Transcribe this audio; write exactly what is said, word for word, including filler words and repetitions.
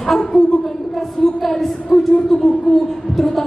Aku bukan bekas luka di sekujur tubuhku, terutama.